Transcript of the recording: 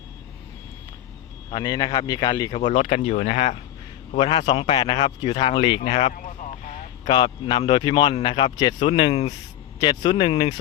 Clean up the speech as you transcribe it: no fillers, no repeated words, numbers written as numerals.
ตอนนี้นะครับมีการหลีกขบวนรถกันอยู่นะฮะขบวน 528 นะครับ อยู่ทางหลีกนะครับ ก็นำโดยพี่ม่อนนะครับ 701 701